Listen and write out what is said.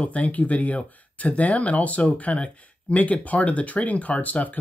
Thank you video to them and also kind of make it part of the trading card stuff.